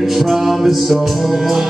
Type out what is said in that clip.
From the storm.